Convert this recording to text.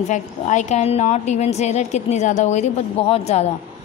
In fact I can not even say that कितनी ज़्यादा हो गई थी, बट बहुत ज़्यादा।